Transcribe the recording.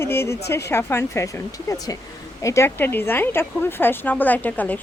দিয়ে দিচ্ছে সাফান ফ্যাশন, ঠিক আছে? এটা একটা ডিজাইন, এটা খুবই ফ্যাশনেবল একটা কালেকশন।